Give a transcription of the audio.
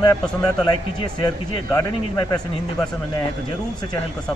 पसंद आए तो लाइक कीजिए, शेयर कीजिए। Gardening is my passion Hindi version में नए हैं तो जरूर से चैनल को।